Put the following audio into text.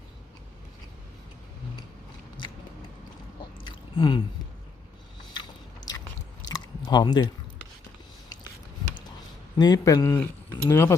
หอมดิ นี่เป็นเนื้อผ